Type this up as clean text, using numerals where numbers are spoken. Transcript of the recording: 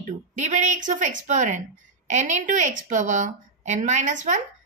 D by dx of x power n, n into x power n minus 1.